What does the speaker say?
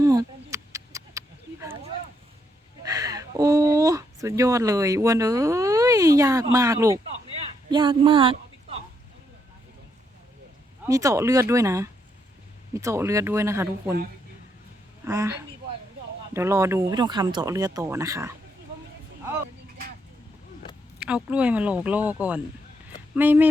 ก โอ้สุดยอดเลยอ้วนเอ้ยยากมากลูก ยากมาก มีเจาะเลือดด้วยนะ มีเจาะเลือดด้วยนะคะ ทุกคน อ่ะ เดี๋ยวรอดูพี่ทองคำเจาะเลือดต่อนะคะ เอากล้วยมาหลอกล่อก่อน ไม่